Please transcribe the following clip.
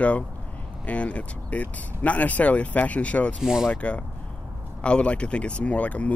Show, and it's not necessarily a fashion show. It's more like a, I would like to think it's more like a